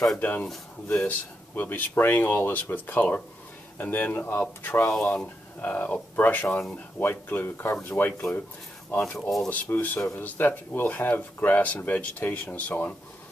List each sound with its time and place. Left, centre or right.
0.2 s speech: left